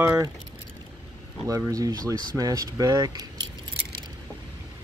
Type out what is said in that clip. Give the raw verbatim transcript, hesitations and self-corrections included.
The lever's usually smashed back.